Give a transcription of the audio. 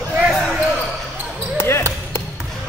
Yeah.